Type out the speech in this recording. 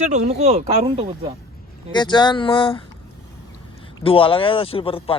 ठेवू नको, काढून ठेवत जा. त्याच्यान मग धुवाला काय असेल परत पाणी.